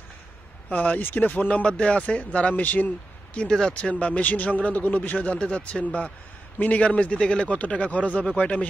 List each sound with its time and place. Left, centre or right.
0.7 s a man's voice: left
1.5 s a man's voice: centre
3.3 s speech: centre
3.9 s a man's voice: left